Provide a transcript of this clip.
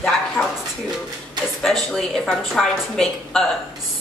That counts too, especially if I'm trying to make a